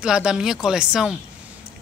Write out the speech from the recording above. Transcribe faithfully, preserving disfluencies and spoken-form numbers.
Lá da minha coleção.